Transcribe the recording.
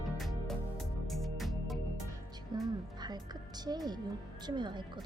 지금 발끝이 요쯤에 와 있거든요.